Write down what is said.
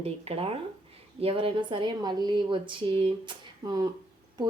ఇక్కడ ఎవరైనా సరే మళ్ళీ వచ్చి.